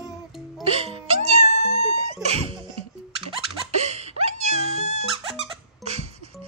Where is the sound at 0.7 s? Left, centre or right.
Right.